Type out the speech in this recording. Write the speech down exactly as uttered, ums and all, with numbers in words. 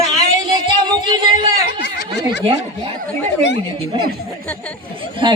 આ એને ક્યાં મૂકીને આવ્યા? ક્યાં? ક્યાં નથી ભાઈ.